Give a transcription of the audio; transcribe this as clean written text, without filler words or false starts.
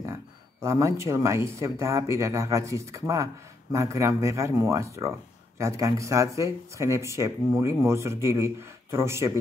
ლამანჩელმა ისევ დააპირა რაღაცის თქმა, მაგრამ ვეღარ მოასწრო, რადგან გზაზე ცხენებს შებმული მოზრდილი დროშები.